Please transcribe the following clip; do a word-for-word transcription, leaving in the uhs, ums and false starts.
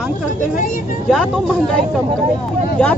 मांग करते हैं, या तो महंगाई कम करें या।